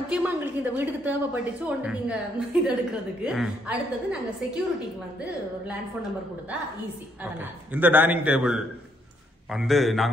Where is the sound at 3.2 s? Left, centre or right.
Centre.